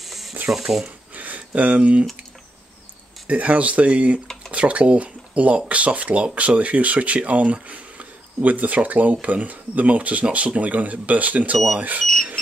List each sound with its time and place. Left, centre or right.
0.0 s ratchet: centre
0.5 s speech: centre
1.1 s a sound: right
3.3 s speech: right